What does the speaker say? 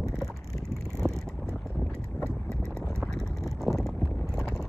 (no speech)